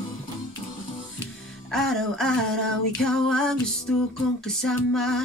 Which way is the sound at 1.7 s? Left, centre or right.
Centre.